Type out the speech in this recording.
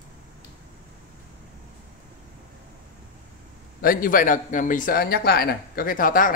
Đấy, như vậy là mình sẽ nhắc lại này các cái thao tác.